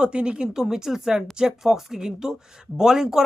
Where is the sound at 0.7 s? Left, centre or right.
Centre.